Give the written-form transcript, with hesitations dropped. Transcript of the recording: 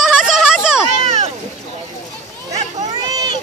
Hustle, hustle!